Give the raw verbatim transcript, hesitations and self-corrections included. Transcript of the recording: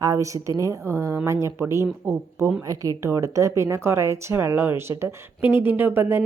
ആവശ്യത്തിന് മഞ്ഞൾപ്പൊടിയും ഉപ്പും ഒക്കെ ഇട്ട് കൊടുത്ത് പിന്നെ കുറേശ്ശെ വെള്ളം ഒഴിച്ചിട്ട് പിന്നെ ഇതിന്റെ ഒപ്പം തന്നെ.